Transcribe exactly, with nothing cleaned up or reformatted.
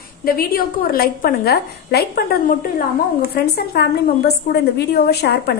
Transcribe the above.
இந்த வீடியோவுக்கு ஒரு லைக் பண்ணுங்க. லைக் பண்றது மட்டும் இல்லாம உங்க friends and family members கூட இந்த வீடியோவை ஷேர் பண்ணுங்க.